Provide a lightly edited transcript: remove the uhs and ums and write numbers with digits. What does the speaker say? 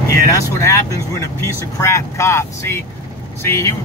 Yeah, that's what happens when a piece of crap cop. See, he